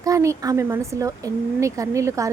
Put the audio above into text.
కానీ ఆమె మనసులో ఎన్ని కన్నీళ్లు.